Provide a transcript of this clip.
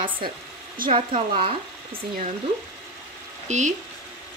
Massa já tá lá cozinhando e